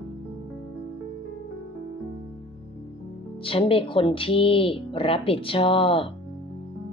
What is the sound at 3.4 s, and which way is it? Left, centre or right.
Speech, left.